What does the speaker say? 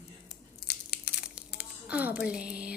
А, блін.